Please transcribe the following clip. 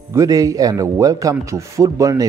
Good day and welcome to Football.